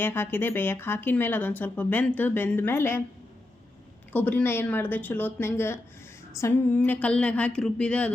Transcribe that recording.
ಬೇಯಕ್ಕೆ ಹಾಕಿದೆ. ಬೇಯಕ್ಕೆ ಹಾಕಿದ ಮೇಲೆ ಅದೊಂದು ಸ್ವಲ್ಪ ಬೆಂತು. ಬೆಂದ ಮೇಲೆ ಕೊಬ್ಬರಿನ ಏನು ಮಾಡಿದೆ, ಚಲೋತ್ನಂಗೆ ಸಣ್ಣ ಕಲ್ನಾಗ ಹಾಕಿ ರುಬ್ಬಿದೆ. ಅದು.